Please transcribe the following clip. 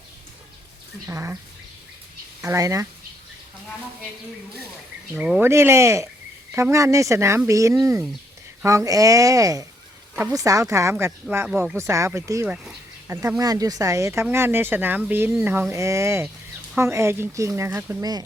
ค่ะ อะไรนะ ทำงานห้องแอร์คืออยู่ โอ้นี่แหละทำงานในสนามบิน ห้องแอร์ถ้าผู้สาวถามกับว่าบอกผู้สาวไปตี้ว่า อันทำงานอยู่ไสทำงานในสนามบินห้องแอร์ห้องแอร์จริง ๆ นะคะ คุณแม่